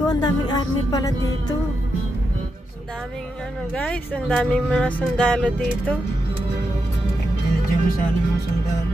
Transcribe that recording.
Ang daming army pala dito. Ang daming ano guys, ang daming mga sundalo dito. Binadya mo sana mga sundalo.